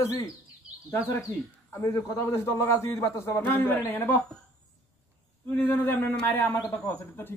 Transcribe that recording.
তাছাড়া কি? আমি যে কথা বলতেছি তোর লাগা তুই পারতাছিস আমার। না, আমি মারি নাই, এনে বহ। তুই নিজে নিজে এমনি মারে আমার কথা কস, এটা তো ঠিক।